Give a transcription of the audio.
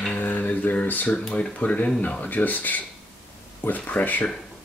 And is there a certain way to put it in? No, just with pressure.